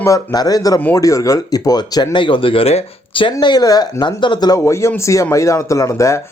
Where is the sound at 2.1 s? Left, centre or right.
Left.